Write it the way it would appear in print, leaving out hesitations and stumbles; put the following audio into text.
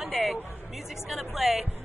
Monday, music's gonna play.